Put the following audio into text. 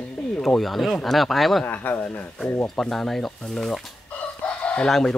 ចូលអានេះអាហ្នឹងផ្អែម អាហើយណា អូប៉ុណ្ណាណៃនៅលើហើយឡើងមិន។